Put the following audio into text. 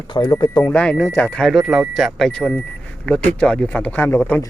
ถอยลงไปตรงได้ เนื่องจากท้ายรถเราจะไปชนรถที่จอดอยู่ฝั่งตรงข้ามเราก็ต้อง